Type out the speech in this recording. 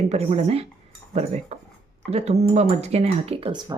ಪರಿಮಳನೇ ಬರಬೇಕು. ಅಂದರೆ ತುಂಬ ಮಜ್ಜಿಗೆನೇ ಹಾಕಿ ಕಲಿಸ್ಬಾರ್ದು.